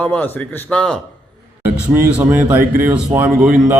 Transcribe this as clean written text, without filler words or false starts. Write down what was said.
Srikrishna Lakshmi Sametha Hayagriva Swamy Govinda.